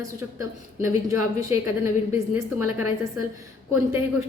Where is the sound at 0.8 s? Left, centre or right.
Centre.